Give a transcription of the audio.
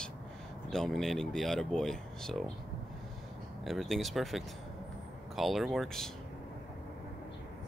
Dominating the other boy, so everything is perfect. Collar works.